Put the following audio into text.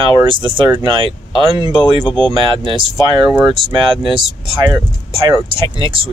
Hours the third night. Unbelievable madness, fireworks madness, pyrotechnics.